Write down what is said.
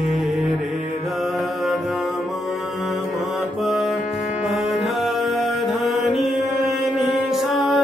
रे ग ग म म प प ध ध नि नि सा।